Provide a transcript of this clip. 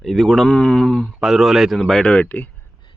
ఇది కూడా 10 రోజులు అవుతుంది బయట పెట్టి.